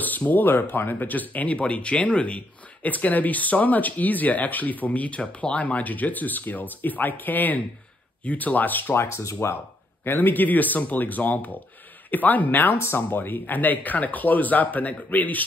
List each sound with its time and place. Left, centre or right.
0.3 s speech: left
8.9 s speech: left
9.2 s speech: left
10.0 s speech: left
12.7 s speech: left
13.1 s speech: left